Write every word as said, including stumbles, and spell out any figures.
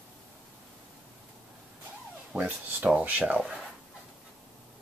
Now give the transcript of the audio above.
with stall shower.